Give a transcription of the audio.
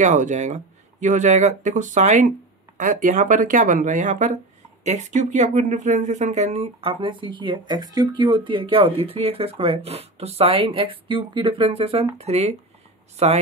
क्या हो जाएगा, ये हो जाएगा, देखो साइन यहाँ पर क्या बन रहा है, यहाँ पर एक्स क्यूब की आपको डिफ्रेंसिएशन करनी आपने सीखी है, एक्स क्यूब की होती है, क्या होती है 3x square, तो sine x cube की डिफ्रेंसिएशन 3 sin।